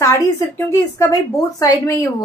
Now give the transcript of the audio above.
साड़ी सिर्फ, क्योंकि इसका भाई बोथ साइड में ये।